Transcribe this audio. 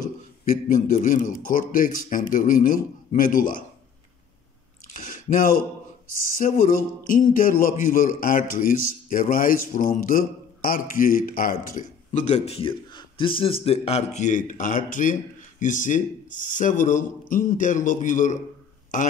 Between the renal cortex and the renal medulla. Now, several interlobular arteries arise from the arcuate artery. Look at here. This is the arcuate artery. You see several interlobular